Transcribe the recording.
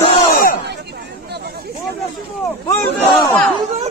Burada.